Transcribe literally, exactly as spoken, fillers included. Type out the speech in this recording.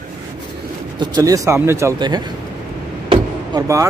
तो चलिए सामने चलते हैं और बाहर।